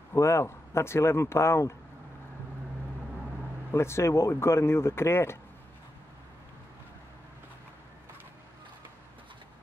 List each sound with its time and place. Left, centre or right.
0.1 s speech: left
3.7 s speech: left